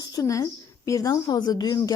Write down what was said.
Üstüne birden fazla düğüm.